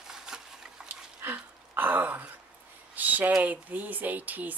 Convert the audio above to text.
Oh, Shay, these AT